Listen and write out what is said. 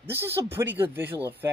This is some pretty good visual effects.